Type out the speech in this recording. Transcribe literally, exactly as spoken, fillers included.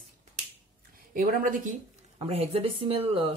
এবার আমরা দেখি, আমরা হেক্সাডেসিমেল।